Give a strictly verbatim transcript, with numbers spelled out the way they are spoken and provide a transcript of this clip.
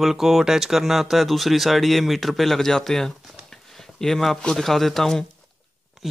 को अटैच करना आता है, दूसरी साइड ये मीटर पे लग जाते हैं। ये मैं आपको दिखा देता हूँ।